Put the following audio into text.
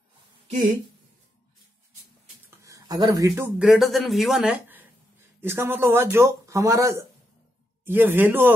कि अगर V2 greater than V1 है, इसका मतलब हुआ जो हमारा ये वैल्यू।